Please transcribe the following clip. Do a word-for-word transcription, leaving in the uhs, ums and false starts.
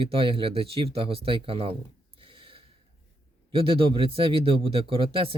Вітає глядачів та гостей каналу. Люди добрі, це відео буде коротесеньке.